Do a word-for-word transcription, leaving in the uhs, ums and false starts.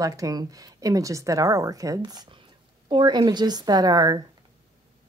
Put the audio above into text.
Selecting images that are orchids or images that are